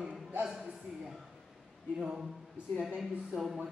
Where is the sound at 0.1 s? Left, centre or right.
Right.